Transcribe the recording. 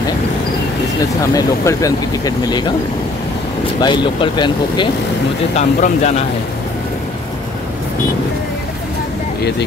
है, इसमें से हमें लोकल ट्रेन की टिकट मिलेगा। भाई लोकल ट्रेन होके मुझे तांबरम जाना है। ये।